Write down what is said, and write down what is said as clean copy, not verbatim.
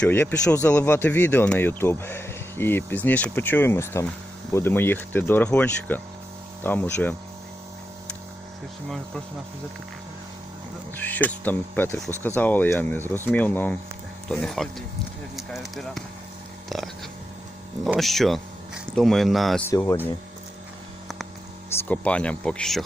Що, я пішов заливати відео на YouTube і пізніше почуємось там. Будемо їхати до Аргонщика. Там уже Ти ще може просто нас взяти. Щось там Петрику сказав, але я не зрозумів, але то не факт. Я не кажу, Так. Ну що, думаю, на сьогодні з копанням поки що.